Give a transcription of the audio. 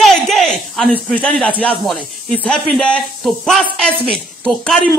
Again, and he's pretending that he has money. He's helping them to pass estimate, to carry.